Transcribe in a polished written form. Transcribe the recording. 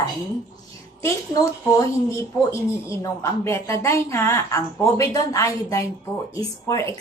Take note po, hindi po iniinom ang betadine ha. Ang povidone iodine po is for